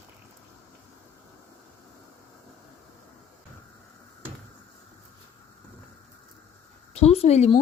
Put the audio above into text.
Tuz ve limon.